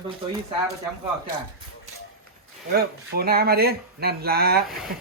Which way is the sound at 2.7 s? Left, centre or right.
Right.